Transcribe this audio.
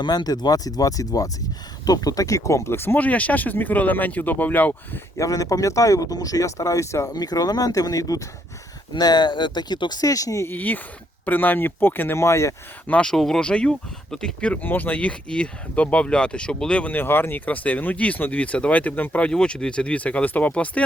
Елементи 20-20-20. Тобто такий комплекс. Може, я ще щось з мікроелементів додавав, я вже не пам'ятаю, бо тому що я стараюся, мікроелементи, вони йдуть не такі токсичні, і їх, принаймні, поки немає нашого врожаю, до тих пір можна їх і додати, щоб були вони гарні і красиві. Ну, дійсно, дивіться, давайте будемо правді в очі, дивіться, дивіться, яка листова пластина.